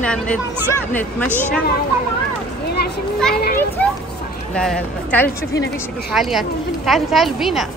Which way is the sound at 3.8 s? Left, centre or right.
Centre.